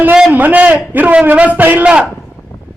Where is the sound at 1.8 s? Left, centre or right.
Centre.